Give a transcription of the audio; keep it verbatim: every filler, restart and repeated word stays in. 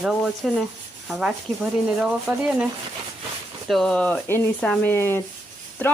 રવો છે ને, આ વાટકી ભરીને રવો કરીએ ને તો એની સામે.